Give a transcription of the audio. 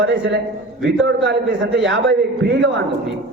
బరే సెల్లే. Without qualification ते 50,000 ఫ్రీగా వాంతురు మీకు.